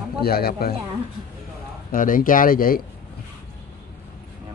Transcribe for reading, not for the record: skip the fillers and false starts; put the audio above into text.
Giờ gặp rồi. Rồi điện cha đi chị.